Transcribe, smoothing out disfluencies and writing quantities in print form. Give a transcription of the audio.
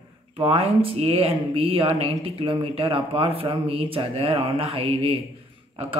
Points A and B are 90 km apart from each other on a highway. A